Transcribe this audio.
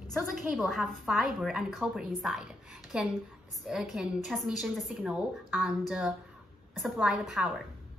So the cable have fiber and copper inside, can transmission the signal and supply the power.